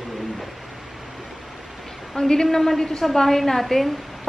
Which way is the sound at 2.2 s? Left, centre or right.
Centre.